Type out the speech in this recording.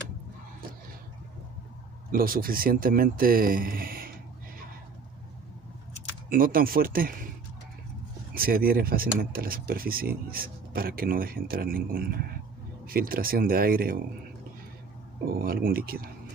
Lo suficientemente no tan fuerte, se adhiere fácilmente a la superficie para que no deje entrar ninguna filtración de aire o algún líquido.